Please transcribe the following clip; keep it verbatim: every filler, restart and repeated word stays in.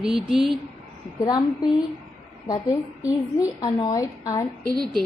Greedy, grumpy, that is easily annoyed and irritated.